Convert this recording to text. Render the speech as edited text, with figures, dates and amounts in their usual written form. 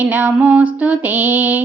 నమోస్తుతే.